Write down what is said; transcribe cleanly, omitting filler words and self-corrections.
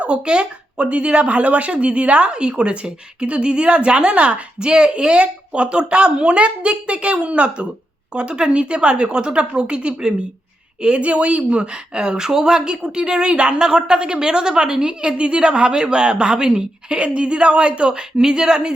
ওকে ও দিদিরা ভালোবাসে, দিদিরা ই করেছে, কিন্তু দিদিরা জানে না যে এ কতটা মনের দিক থেকে উন্নত, কতটা নিতে পারবে, কতটা প্রকৃতিপ্রেমী। এ যে ওই সৌভাগ্যী কুটিরের ওই রান্নাঘরটা থেকে বেরোতে পারেনি, এ দিদিরা ভাবেনি। এ দিদিরা হয়তো নিজেরা।